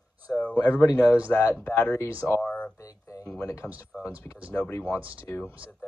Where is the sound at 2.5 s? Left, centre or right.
Centre.